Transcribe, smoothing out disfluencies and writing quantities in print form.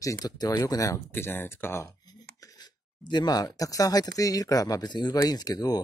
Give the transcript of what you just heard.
ちにとっては良くないわけじゃないですか。で、まあ、たくさん配達いるから、まあ別に Uber いいんですけど、